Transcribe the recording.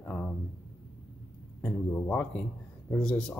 And we were walking. There was this